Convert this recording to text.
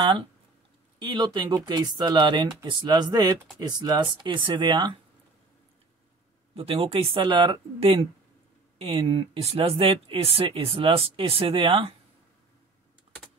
Y lo tengo que instalar en /dev/sda. Lo tengo que instalar en /dev/sda.